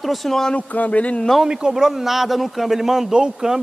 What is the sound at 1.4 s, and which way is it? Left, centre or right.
A man's voice, centre.